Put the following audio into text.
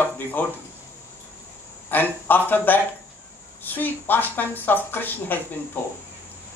Of devotee. And after that, sweet pastimes of Krishna has been told.